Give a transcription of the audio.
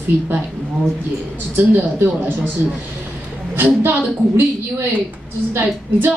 Feedback，然后也是真的对我来说是很大的鼓励，因为就是在你知道。